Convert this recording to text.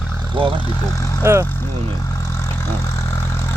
ว่ามันสิตก เออ นู่นนี่